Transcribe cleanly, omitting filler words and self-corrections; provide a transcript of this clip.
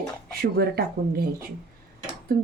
Sugar टाकून घ्यायची.